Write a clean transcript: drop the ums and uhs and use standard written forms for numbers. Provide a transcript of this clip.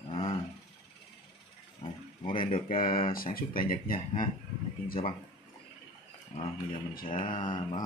Model được sản xuất tại Nhật nha ha, Made in Japan. Bây giờ mình sẽ mở.